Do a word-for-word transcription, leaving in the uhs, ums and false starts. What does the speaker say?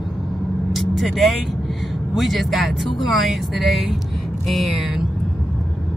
Today, we just got two clients today, and